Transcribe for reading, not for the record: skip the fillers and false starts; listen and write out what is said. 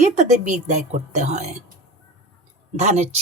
তাদের বিদায় করতে হয়। ধানের।